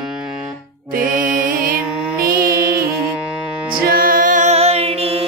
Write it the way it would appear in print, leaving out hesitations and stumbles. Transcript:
তেমনি জানি।